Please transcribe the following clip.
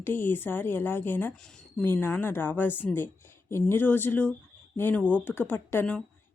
ఈసారి ఎలాగైనా మీ నాన్న రావాల్సిందే. ఎన్ని రోజులు నేను ఓపిక పట్టను?